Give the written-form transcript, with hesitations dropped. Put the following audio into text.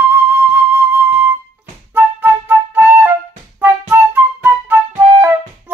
(no speech)